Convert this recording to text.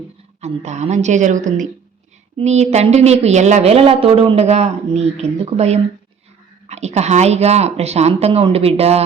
అంతా మంచే జరుగుతుంది. నీ తండ్రి నీకు ఎల్లవేళలా తోడు ఉండగా నీకెందుకు భయం? ఇక హాయిగా ప్రశాంతంగా ఉండు బిడ్డా.